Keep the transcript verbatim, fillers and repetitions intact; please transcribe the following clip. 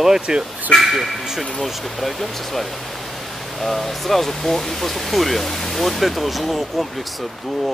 Давайте все-таки еще немножечко пройдемся с вами. Сразу по инфраструктуре от этого жилого комплекса до